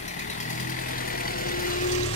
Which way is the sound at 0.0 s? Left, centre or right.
Left.